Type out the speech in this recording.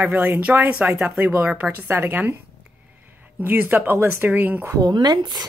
I really enjoy, so I definitely will repurchase that again. Used up a Listerine Cool Mint.